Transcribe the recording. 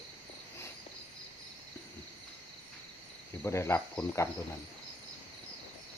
สิบ่ได้รับผลกรรมตัวนั้น